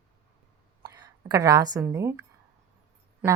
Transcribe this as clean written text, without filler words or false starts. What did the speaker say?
అక్కడ రాసుంది.